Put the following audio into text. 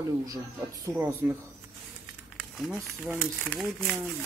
Уже от суразных. У нас с вами сегодня